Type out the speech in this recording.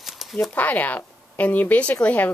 your pot out. And you basically have